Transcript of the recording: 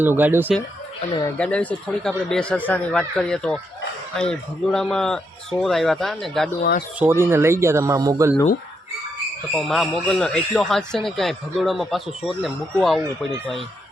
નું ગાડું છે. અને ગાડા વિશે થોડીક આપણે બે સરસાની વાત કરીએ તો અહીં ભગુડામાં સોર આવ્યા હતા અને ગાડું આ સોરીને લઈ ગયા હતા મા મોગલનું. તો પણ મા મોગલનો એટલો હાથ છે ને કે અહીં ભગુડામાં પાછું સોરને મૂકવા આવવું પડ્યું હતું અહીં.